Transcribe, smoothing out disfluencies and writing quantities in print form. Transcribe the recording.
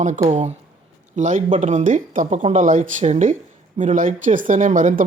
మనకు like button ఉంది, తప్పకుండా లైక్ చేయండి. మీరు లైక్ చేస్తేనే మరింత.